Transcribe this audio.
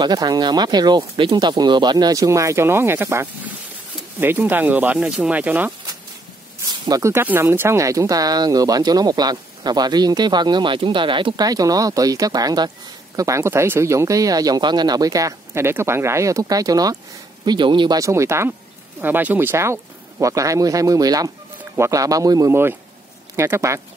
Là cái thằng Map Hero để chúng ta phòng ngừa bệnh sương mai cho nó nha các bạn. Để chúng ta ngừa bệnh sương mai cho nó. Và cứ cách 5 đến 6 ngày chúng ta ngừa bệnh cho nó một lần. Và riêng cái phân mà chúng ta rải thuốc trái cho nó tùy các bạn thôi. Các bạn có thể sử dụng cái dòng phân NPK để các bạn rải thuốc trái cho nó. Ví dụ như 3 số 18, 3 số 16 hoặc là 20 20 15 hoặc là 30 10 10 nha các bạn.